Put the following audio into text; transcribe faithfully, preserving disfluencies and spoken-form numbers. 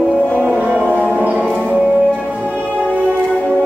(no speech)